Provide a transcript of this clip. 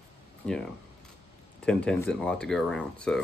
You know, 10 10s isn't a lot to go around, so.